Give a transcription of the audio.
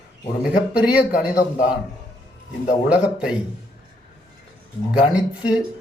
ஒரு மிகப்பெரிய கணிதம்தான் இந்த உலகத்தை கணித்து.